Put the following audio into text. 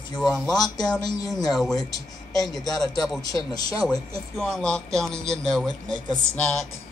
If you're on lockdown and you know it, and you got a double chin to show it, if you're on lockdown and you know it, make a snack.